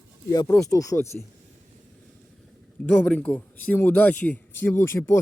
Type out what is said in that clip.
Я просто в шоці. Добренько, всім удачі, всім лучшим.